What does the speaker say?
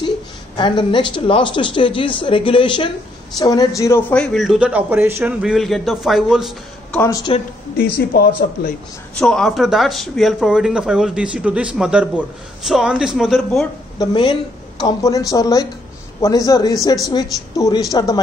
And the next last stage is regulation 7805 will do that operation. We will get the 5 volts constant DC power supply. So after that we are providing the 5 volts DC to this motherboard. So on this motherboard the main components are like, one is a reset switch to restart the